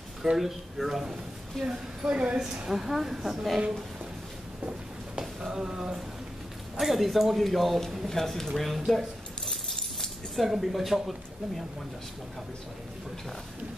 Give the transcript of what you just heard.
Curtis, you're up. Yeah, hi guys. Uh-huh, okay. So, I got these. I won't give y'all, you can pass these around. It's not gonna be much help with, let me have one, just one copy so I can refer to it.